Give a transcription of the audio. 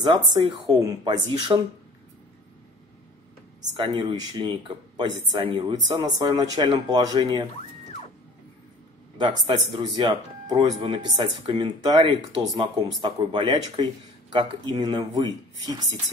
Home Position. Сканирующая линейка позиционируется на своем начальном положении. Да, кстати, друзья, просьба написать в комментарии, кто знаком с такой болячкой, как именно вы фиксите.